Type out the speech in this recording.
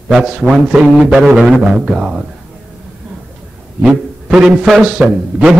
That's one thing you better learn about God. You put him first and give